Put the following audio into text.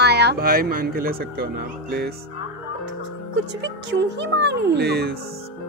आया। भाई मान के ले सकते हो ना प्लीज। कुछ भी क्यों ही मानूं? प्लीज।